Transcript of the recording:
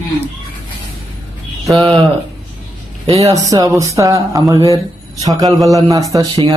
তো এই আসছে অবস্থা আমাদের সকালবেলার নাস্তা। সিঙ্গারা।